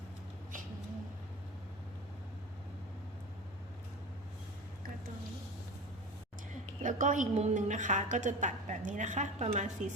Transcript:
ก็ตรงนี้ แล้วก็อีกมุมหนึ่งนะคะ ก็จะตัดแบบนี้นะคะ ประมาณ